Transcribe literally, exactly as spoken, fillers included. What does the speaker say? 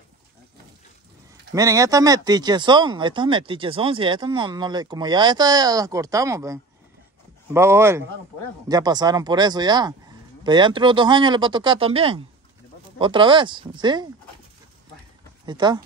Miren, estas metiches son, estas metiches son, si estas no, no le, como ya estas las cortamos, ven. Vamos a ver. Ya pasaron por eso ya. Pero ya entre los dos años les va a tocar también. Otra vez, ¿sí? Ahí está.